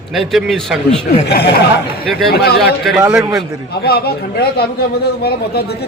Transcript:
नाही, ते मी सांगू शकतो, ते काही माझ्या अखत्यारीत. पालकमंत्री. आबा, आबा, खंडाळा तालुक्यामध्ये तुम्हाला मताधिक्य.